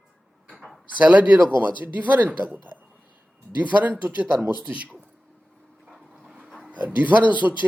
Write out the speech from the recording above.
Salary এরকম আছে, ডিফারেন্টটা কোথায়? ডিফারেন্ট হচ্ছে তার মস্তিষ্ক, ডিফারেন্স হচ্ছে।